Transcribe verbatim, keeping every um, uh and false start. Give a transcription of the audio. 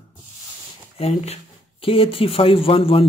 And K A three five one one.